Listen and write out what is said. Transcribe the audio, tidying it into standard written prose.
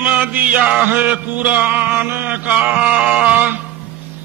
दिया है कुरान का।